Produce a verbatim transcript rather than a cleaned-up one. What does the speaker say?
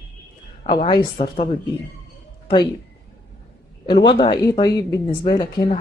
أو عايز ترتبط بيه. طيب الوضع إيه طيب بالنسبة لك هنا؟